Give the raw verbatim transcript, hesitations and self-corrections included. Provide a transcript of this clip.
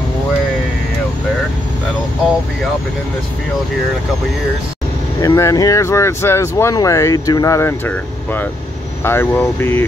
Way out there. That'll all be up and in this field here in a couple years. And then here's where it says one way, do not enter. But I will be